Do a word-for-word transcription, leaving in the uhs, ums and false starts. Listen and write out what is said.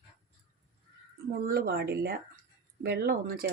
മുള്ള് പാടില്ല. വെള്ളമൊന്നും ചേർ.